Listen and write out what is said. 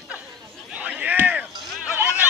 Oh, yeah!